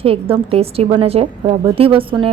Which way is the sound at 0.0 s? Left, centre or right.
Right.